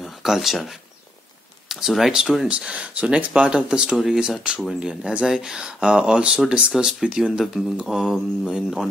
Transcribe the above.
culture. So right students, so next part of the story is A True Indian. As I also discussed with you in the on